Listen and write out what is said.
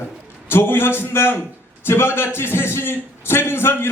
조국혁신당 지방자치 쇄빙선.